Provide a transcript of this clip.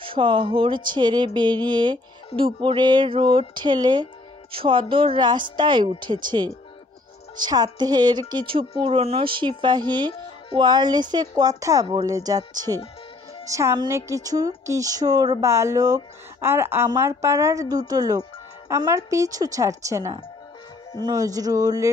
শহর ছেড়ে বেরিয়ে দুপুরের রোদ ঠেলে সদর রাস্তায় উঠেছে। সাথের কিছু পুরনো সিপাহী ওয়ারলেসে কথা বলে যাচ্ছে। সামনে কিছু কিশোর বালক আর আমার পাড়ার দুটো লোক আমার পিছু ছাড়ছে না। নজরুল।